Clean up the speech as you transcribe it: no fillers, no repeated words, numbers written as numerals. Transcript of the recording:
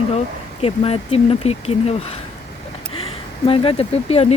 เขาเก็บมาจิ้มน้ำพริกกินค่ะ มันก็จะเปรี้ยวๆ